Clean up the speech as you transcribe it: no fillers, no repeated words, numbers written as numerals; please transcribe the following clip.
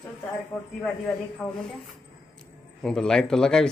તો તાર કરતી વાદી વાદી ખાવા માંડ્યા. હું તો લાઈટ તો લગાવી.